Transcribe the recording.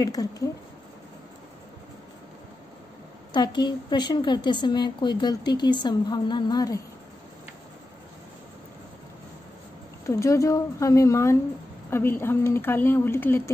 करके, ताकि प्रश्न करते समय कोई गलती की संभावना ना रहे। तो जो जो हमें मान अभी हमने निकालने हैं वो लिख लेते।